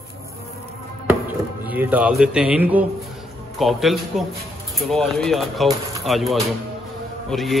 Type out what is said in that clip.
ये डाल देते हैं इनको कॉकटेल्स को। चलो आ जाओ यार, खाओ, आ जाओ आ जाओ। और ये।